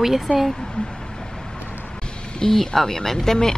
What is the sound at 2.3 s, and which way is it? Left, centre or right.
Speech, centre.